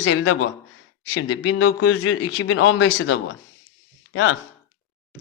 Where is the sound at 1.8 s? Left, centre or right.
Left.